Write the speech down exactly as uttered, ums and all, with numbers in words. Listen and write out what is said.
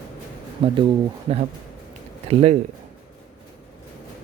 มาดูนะครับ เทรลเลอร์